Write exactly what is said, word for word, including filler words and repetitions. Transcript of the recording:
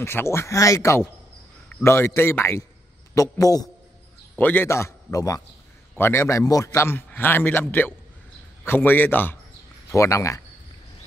Sáu hai cầu đời T bảy tục bô có giấy tờ đồ mặc. Còn em này một trăm hai mươi lăm triệu không có giấy tờ, thua năm ngàn.